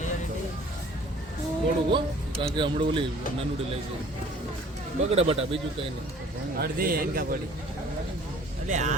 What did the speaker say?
થોડુંક હો, કારણ કે હમણાં ઓલી નાનુડી લઈ ગઈ. બગડે બટા, બીજું કંઈ નહીં. અડધી એનકા પડી એટલે.